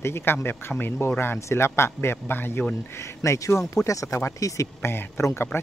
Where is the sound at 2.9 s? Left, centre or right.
Left.